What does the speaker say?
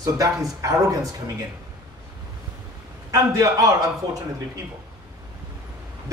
So that is arrogance coming in. And there are, unfortunately, people.